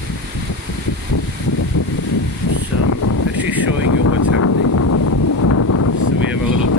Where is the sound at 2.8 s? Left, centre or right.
Left.